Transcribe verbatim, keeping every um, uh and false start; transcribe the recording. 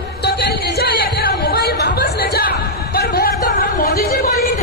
तो क्या ले जा, या तेरा मोबाइल वापस ले जा, पर वोट तो हम मोदी जी को ही।